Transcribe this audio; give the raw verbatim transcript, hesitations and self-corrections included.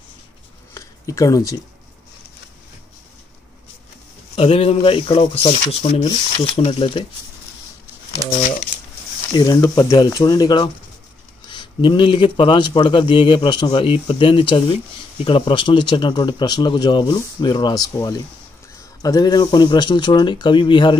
ఇక్కడ నుంచి. అదేవిధంగా ఇక్కడ ఒకసారి చూసుకోండి. మీరు చూసుకున్నట్లయితే ఈ రెండు పద్యాలు చూడండి. ఇక్కడ నిమ్నలిఖిత్ పదాంశ పడక దియే ప్రశ్న, ఈ పద్యాన్ని చదివి ఇక్కడ ప్రశ్నలు ఇచ్చేటటువంటి ప్రశ్నలకు జవాబులు మీరు రాసుకోవాలి. అదేవిధంగా కొన్ని ప్రశ్నలు చూడండి. కవి బిహారీ.